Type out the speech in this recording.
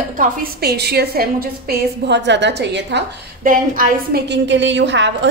काफ़ी स्पेशियस है, मुझे स्पेस बहुत ज़्यादा चाहिए था। Then ice making के लिए you have a